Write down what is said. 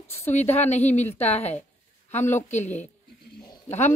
सुविधा नहीं मिलता है हम लोग के लिए। हम।